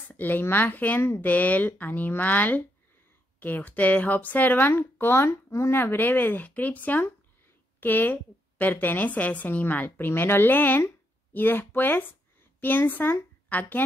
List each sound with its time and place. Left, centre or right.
0.1 s speech: left
1.3 s a woman's voice: left